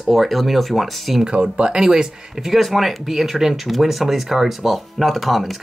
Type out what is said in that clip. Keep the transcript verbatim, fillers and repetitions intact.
Or let me know if you want a Steam code. But anyways, if you guys want to be entered in to win some of these cards, well, not the commons,